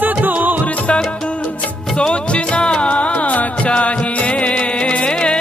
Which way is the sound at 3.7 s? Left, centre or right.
Left.